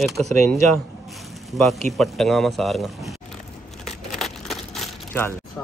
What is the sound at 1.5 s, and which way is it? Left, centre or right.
Speech, centre.